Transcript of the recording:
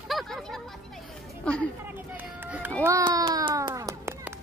와.